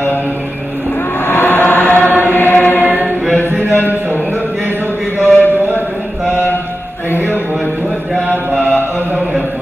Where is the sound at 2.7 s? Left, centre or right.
Left.